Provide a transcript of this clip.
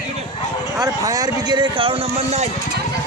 আর fire ব্রিগেডের কারো number নাই।